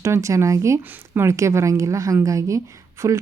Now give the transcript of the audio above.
ಅಷ್ಟೊಂದು ಚೆನ್ನಾಗಿ ಮೊಳಕೆ ಬರೋಂಗಿಲ್ಲ. ಹಾಗಾಗಿ ಫುಲ್.